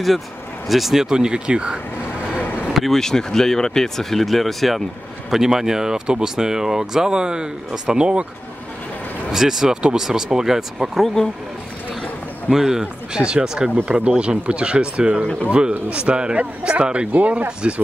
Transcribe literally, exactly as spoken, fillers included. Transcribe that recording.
Здесь нету никаких привычных для европейцев или для россиян понимания автобусного вокзала, остановок. Здесь автобус располагается по кругу. Мы сейчас как бы продолжим путешествие в старый, старый город. Здесь вот.